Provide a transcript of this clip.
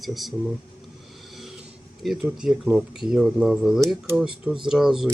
Сама. І тут є кнопки. Є одна велика ось тут зразу.